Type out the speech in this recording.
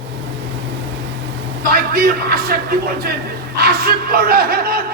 তাই কি আশেক কি বলছেন? আশেক को रहना।